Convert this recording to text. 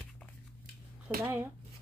So that.